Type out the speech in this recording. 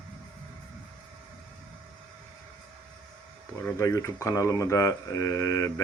Bu arada YouTube kanalımı da